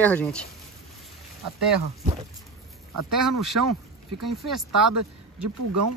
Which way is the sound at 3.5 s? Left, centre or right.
Right.